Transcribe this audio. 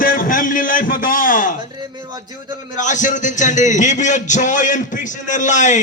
Their family life, O God. తండ్రి, మీరు వారి జీవితంలో మీరు ఆశీర్వదించండి. Give your joy and peace in their life.